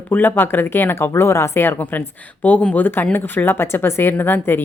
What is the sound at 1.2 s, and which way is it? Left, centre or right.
A woman's voice, left.